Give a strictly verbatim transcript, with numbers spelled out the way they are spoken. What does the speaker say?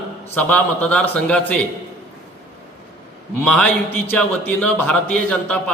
सभा मतदारसंघाचे महायुतीच्या वतीनं भारतीय जनता.